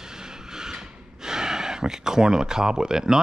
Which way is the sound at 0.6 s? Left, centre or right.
Centre.